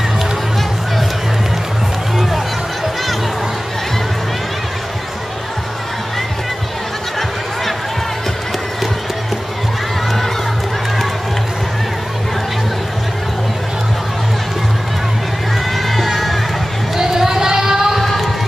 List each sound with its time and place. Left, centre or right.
15.7 s music: centre
16.9 s singing: centre